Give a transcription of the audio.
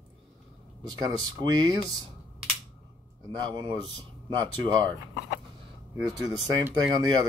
Just kind of squeeze, and that one was not too hard. You just do the same thing on the other.